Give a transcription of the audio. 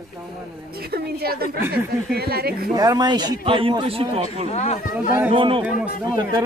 Mingea domn profesor, că el are... Iar mai ieșit Hai, intră și tu acolo. Nu, nu. Uite.